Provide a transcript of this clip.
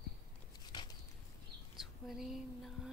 29.